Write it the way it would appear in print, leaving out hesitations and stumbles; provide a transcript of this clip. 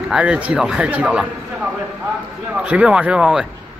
还是祈祷，还是祈祷了。随便发，随便发挥。